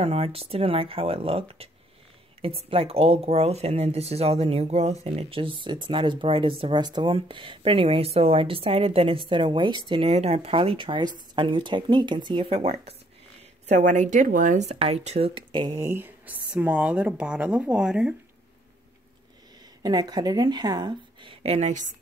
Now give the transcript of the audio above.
I don't know, I just didn't like how it looked. It's like old growth, and then this is all the new growth, and it's not as bright as the rest of them. But anyway, so I decided that instead of wasting it, I'd probably try a new technique and see if it works. So what I did was I took a small little bottle of water and I cut it in half, and I